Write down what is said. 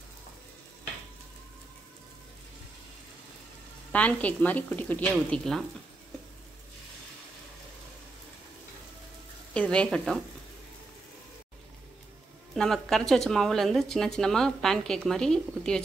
Pan cake மாதிரி குட்டி குட்டியாக ஊற்றிக்கலாம். இது வேகட்டும். நம்ம கரைச்சி வச்ச மாவுலேருந்து சின்ன சின்னமாக பேன் கேக் மாதிரி ஊற்றி வச்சு.